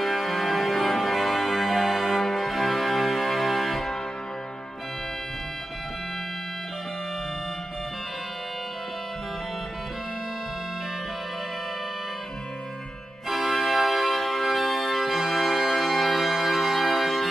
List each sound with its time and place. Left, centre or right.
0.0 s music: centre
13.3 s organ: centre